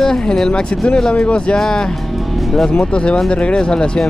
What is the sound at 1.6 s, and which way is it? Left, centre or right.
Speech, centre.